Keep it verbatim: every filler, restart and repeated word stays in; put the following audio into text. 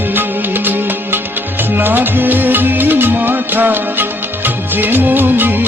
নাগেরি মাথা যেমনি।